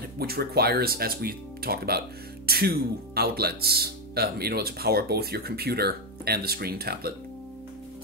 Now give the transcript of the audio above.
Which requires, as we talked about, two outlets in order to power both your computer and the screen tablet.